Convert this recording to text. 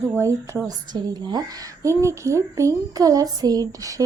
White rose செடியில் இன்றைக்கி pink colour shade.